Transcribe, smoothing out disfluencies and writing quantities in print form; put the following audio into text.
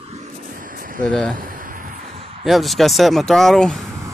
But yeah, I've just got to set my throttle.